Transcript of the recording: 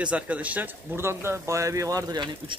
Arkadaşlar buradan da bayağı bir vardır yani 3.